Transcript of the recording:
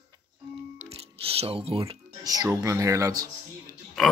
So good. Struggling here, lads.